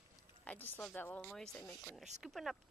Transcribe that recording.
I just love that little noise they make when they're scooping up